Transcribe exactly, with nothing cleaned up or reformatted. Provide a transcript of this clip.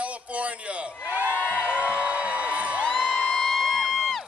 California.